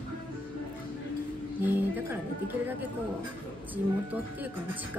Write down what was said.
ね、だからね、できるだけこう地元っていうか近